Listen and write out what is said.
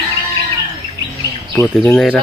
প্রতিদিন।